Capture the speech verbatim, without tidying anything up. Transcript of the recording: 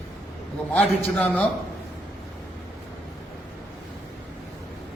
ఒక మాట ఇచ్చినాను.